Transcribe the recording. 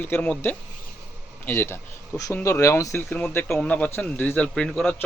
সিল্কের মধ্যে, এই যেটা খুব সুন্দর রেয়ন সিল্কের মধ্যে একটা ওড়না পাচ্ছেন, ডিজিটাল প্রিন্ট করা।